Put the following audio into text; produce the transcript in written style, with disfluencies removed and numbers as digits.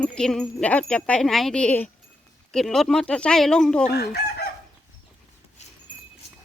กินแล้วจะไปไหนดี ขึ้นรถมอเตอร์ไซค์ลงทง